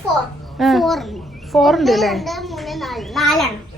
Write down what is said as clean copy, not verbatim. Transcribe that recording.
Four ഉണ്ട് അല്ലേ? 2, 3, 4, നാലെണ്ണം.